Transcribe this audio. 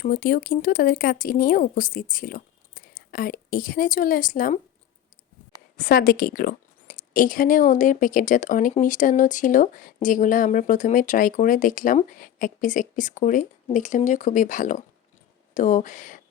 মতিও কিন্তু তাদের কাঁচি নিয়ে উপস্থিত ছিল। আর এখানে চলে আসলাম সাদেক এগ্রো। এখানে ওদের প্যাকেটজাত অনেক মিষ্টান্ন ছিল, যেগুলো আমরা প্রথমে ট্রাই করে দেখলাম, এক পিস এক পিস করে দেখলাম যে খুবই ভালো। তো।